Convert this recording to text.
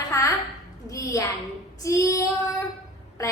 นะคะเหยียนจิ้ง